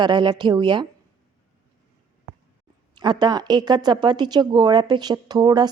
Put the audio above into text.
करायला ठेवूया. आता एका चपातीच्या गोळ्यापेक्षा थोडा.